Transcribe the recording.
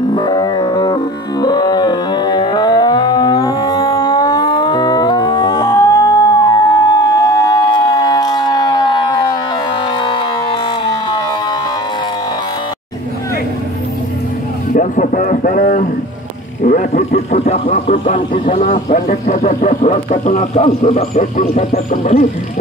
Dan saudara-saudara, ya Didit sudah lakukan di sana, pendek saja dia bola ke tengah, coba heading saja kembali.